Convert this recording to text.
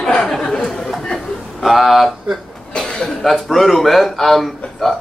That's brutal, man.